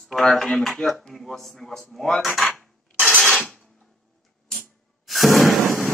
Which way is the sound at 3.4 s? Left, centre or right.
Centre.